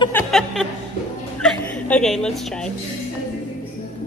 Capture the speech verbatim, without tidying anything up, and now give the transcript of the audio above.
Okay, let's try.